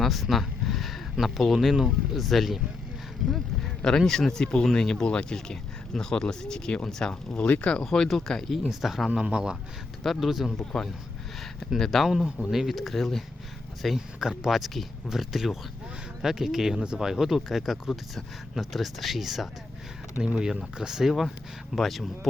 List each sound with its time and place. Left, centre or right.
0.0 s speech: centre; by 7.9 s left
7.9 s speech: centre
8.7 s speech: centre
9.0 s speech: right
10.0 s speech: centre
11.8 s speech: centre
14.2 s speech: centre
17.1 s speech: centre
20.2 s speech: centre